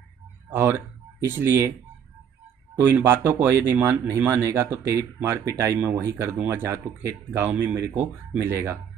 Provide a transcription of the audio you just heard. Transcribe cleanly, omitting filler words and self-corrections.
और इसलिए तो इन बातों को यदि नहीं मानेगा तो तेरी मार पिटाई मैं वहीं कर दूंगा जहाँ तू खेत गांव में मेरे को मिलेगा।